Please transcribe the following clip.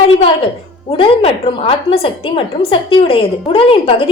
அறிவார்கள். உடல் மற்றும் ஆத்ம சக்தி மற்றும் சக்தியுடையது. உடலின் பகுதி.